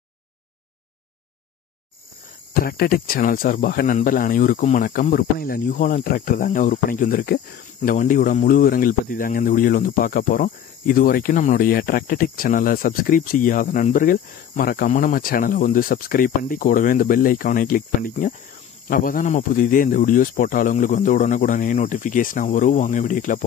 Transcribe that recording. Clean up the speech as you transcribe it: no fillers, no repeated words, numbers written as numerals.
Tractor Tech channel சார்பாக நண்பர்கள் அனைவருக்கும் வணக்கம். விற்பனையில் new Haaland tractor தாங்க விற்பனைக்கு வந்திருக்கு. இந்த வண்டியோட முழு விவரங்கள் பற்றி தாங்க இந்த வீடியோவில் வந்து பார்க்க போகிறோம். இது வரைக்கும் நம்மளுடைய டிராக்டர்டெக் சேனலை சப்ஸ்கிரைப் செய்யாத நண்பர்கள் மறக்காமல் நம்ம சேனலை வந்து சப்ஸ்கிரைப் பண்ணி கூடவே இந்த பெல் ஐக்கானை கிளிக் பண்ணிக்கங்க. அப்போ தான் நம்ம புதிதே இந்த வீடியோஸ் போட்டாலும் உங்களுக்கு வந்து உடனுக்குடனே நோட்டிஃபிகேஷனாக வரும். வாங்க வீடியோக்கில்.